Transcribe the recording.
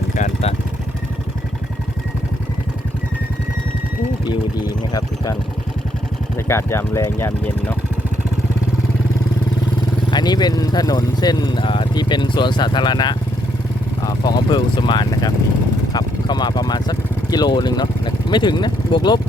การตัด วิวดีไหมครับทุกท่าน บรรยากาศยามแรงยามเย็นเนาะ อันนี้เป็นถนนเส้นที่เป็นสวนสาธารณะ ของอำเภออุสมานนะครับนี่ขับเข้ามาประมาณสักกิโลหนึ่งเนาะไม่ถึงนะบวกลบ